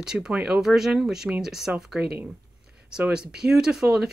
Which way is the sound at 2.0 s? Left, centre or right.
Right.